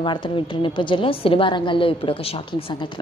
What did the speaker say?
వార్తలు వింటున్న నేపథ్యంలో సినిమా రంగంలో ఇప్పుడు ఒక షాకింగ్ సంఘటన.